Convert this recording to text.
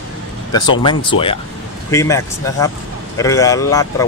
แต่ทรงแม่งสวยอะ Premax นะครับ เรือลาดตระ